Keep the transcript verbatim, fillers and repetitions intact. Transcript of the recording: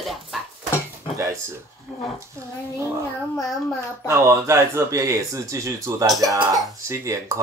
两百。应该是。那我们在这边也是继续祝大家新年快。